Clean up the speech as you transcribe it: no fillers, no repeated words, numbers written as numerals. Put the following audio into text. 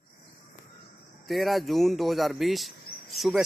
13 जून 2020 सुबह।